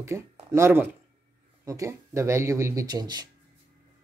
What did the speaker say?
Okay, normal. Okay, the value will be changed.